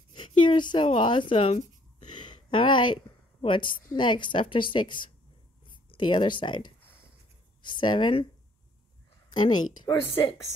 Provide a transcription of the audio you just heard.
You're so awesome. All right, what's next after 6? The other side. 7 and 8. Or 6.